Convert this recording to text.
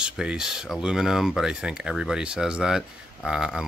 Space aluminum, but I think everybody says that.